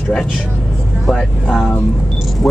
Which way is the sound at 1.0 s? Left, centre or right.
Centre.